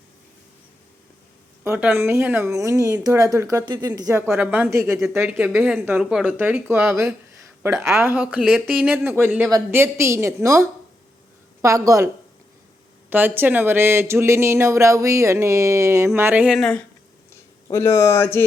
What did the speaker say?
અટાણ મેં હે ને ઊની ધોળાધોળ કરતી હતી ને જરાક વાર બાંધી કે જે તડકે બેહે ને તો રૂપાળો તડકો આવે, પણ આ હક લેતી ને કોઈ લેવા દેતી ને નો પાગલ. તો આજ છે ને વરે જુલીની નવરાવવી અને મારે હે ને ઓલો જે.